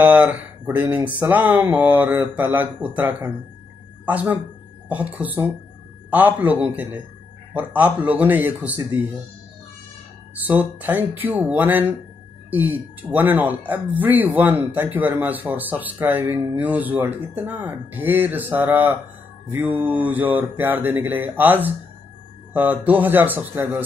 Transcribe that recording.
Good evening, सलाम और पहला उत्तराखंड। आज मैं बहुत खुश हूँ आप लोगों के लिए और आप लोगों ने ये खुशी दी है। So thank you one and each, one and all, everyone, thank you very much for subscribing Muse World. इतना ढेर सारा व्यूज और प्यार देने के लिए। आज 2000 सब्सक्राइबर्स।